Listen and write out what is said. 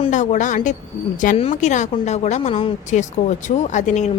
కూడా, అంటే జన్మకి రాకుండా కూడా మనం చేసుకోవచ్చు. అది నేను.